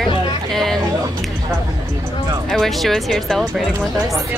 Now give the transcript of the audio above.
And I wish she was here celebrating with us.